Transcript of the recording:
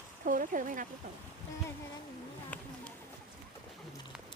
โทรแล้วเธอไม่รับหรือเปล่า เออเธอแล้วหนูไม่รับ